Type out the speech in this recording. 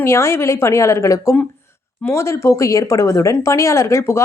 நியாய விலை பணியாளர்களுக்கும் மோதல் போக்கு ஏற்படுவதுடன் பணியாளர்கள் புகார்.